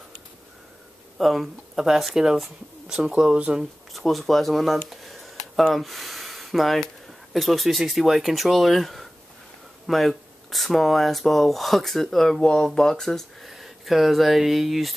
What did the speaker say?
A basket of some clothes and school supplies and whatnot. My Xbox 360 white controller, my small ass ball of boxes, or wall of boxes, because I used